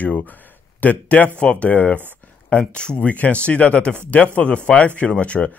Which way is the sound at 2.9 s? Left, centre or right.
Left.